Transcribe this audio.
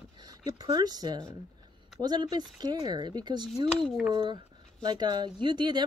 Your person was a little bit scared because you were like, you did